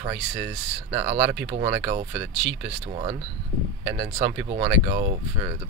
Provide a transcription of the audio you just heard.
Prices. Now, a lot of people want to go for the cheapest one, and then some people want to go for the